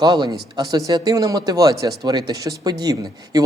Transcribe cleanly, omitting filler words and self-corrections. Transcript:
Зацікавленість, асоціативна мотивація створити щось подібне і.